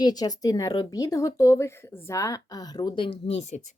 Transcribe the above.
Є частина робіт готових за грудень місяць.